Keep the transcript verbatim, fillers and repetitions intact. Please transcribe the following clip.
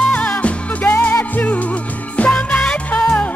forget you. Somebody told.